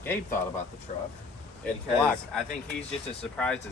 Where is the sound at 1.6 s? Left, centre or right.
Centre.